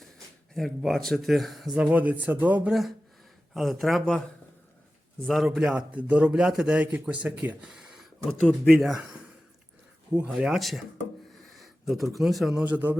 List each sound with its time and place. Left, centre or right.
0.5 s speech: centre
1.7 s speech: centre
2.6 s speech: centre
5.2 s a man's voice: centre
7.6 s a sound: centre
8.2 s speech: centre
9.0 s a sound: centre
10.3 s speech: centre
12.6 s speech: right